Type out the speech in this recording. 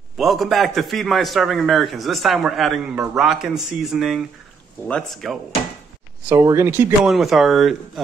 Welcome back to Feed My Starving Americans. This time we're adding Moroccan seasoning. Let's go. So we're gonna keep going with our